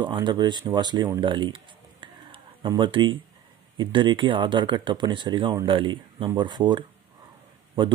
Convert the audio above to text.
ఆంధ్రప్రదేశ్ నివాసులై ఉండాలి. నంబర్ 3, ఇద్దరికి ఆధార్ కార్డ్ తప్పనిసరిగా ఉండాలి. నంబర్ 4, వధువు.